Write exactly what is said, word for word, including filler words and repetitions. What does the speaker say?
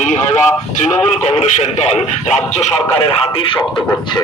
হওয়া তৃণমূল কংগ্রেসের দল রাজ্য সরকারের হাতেই শক্ত করছে।